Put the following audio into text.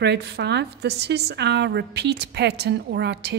Grade 5, this is our repeat pattern or our